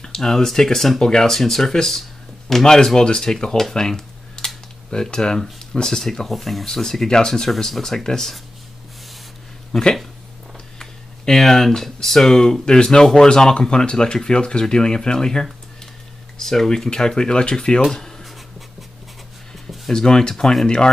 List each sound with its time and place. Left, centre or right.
0.0 s speech: centre
2.0 s a sound: centre
2.6 s speech: centre
3.7 s a sound: centre
5.0 s speech: centre
9.7 s speech: centre
19.9 s speech: centre